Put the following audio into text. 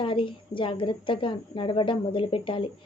జాగ్రత్తగా నడవడం మొదలుపెట్టాలి.